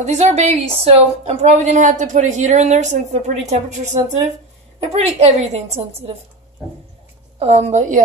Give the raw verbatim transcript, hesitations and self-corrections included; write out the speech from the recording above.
These are babies, so I'm probably gonna have to put a heater in there since they're pretty temperature sensitive. They're pretty everything sensitive. Um, but yeah.